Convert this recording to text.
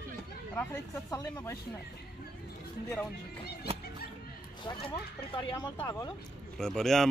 راه خليتك تصلي، ما بغيتش نديرها ونجي. Giacomo, prepariamo il tavolo? Prepariamo.